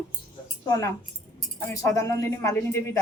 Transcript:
প্রণাম। আমি সদানন্দিনী মালিনী দেবী।